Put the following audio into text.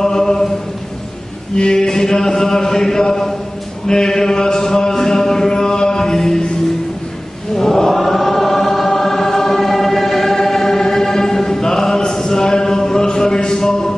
Njezina zaštita neka vas sva zabrani. Danas zajedno proslavismo.